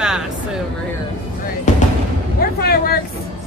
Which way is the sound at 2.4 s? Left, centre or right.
Left.